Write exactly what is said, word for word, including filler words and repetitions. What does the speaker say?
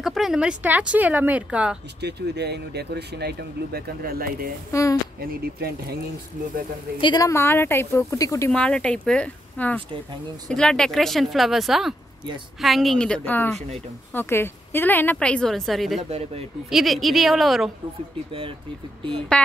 அதுக்கப்புறம் இந்த மாதிரி ஸ்டாச்சு எல்லாமே இருக்கா? ಸ್ಟ್ಯಾಚು ಇದೆ. ಇನ್ನು ಡೆಕೋರೇಷನ್ ಐಟಮ್ಗಳು ಬೇಕಂದ್ರೆ ಎಲ್ಲ ಇದೆ. ம். Any different hangings ಬೇಕಂದ್ರೆ. இதெல்லாம் மாலை டைப்பு, குட்டி குட்டி மாலை டைப்பு. ஆ. Type hangings. இதெல்லாம் டெக்கரேஷன் ஃப்ளவர்ஸா? ಎಸ್. ஹேங்கிங் இது. ஆ. Decoration item. Okay, இதெல்லாம் என்ன ப்ரைஸ் வரும் சார் இது? ಎಲ್ಲ ಬೇರೆ ಬೇರೆ ಟೂ. இது இது எவ்வளோ வரும்? Two fifty pair, three fifty.